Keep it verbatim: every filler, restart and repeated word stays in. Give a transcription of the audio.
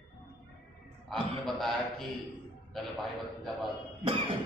आपने बताया कि पहले भाई भतीजावाद।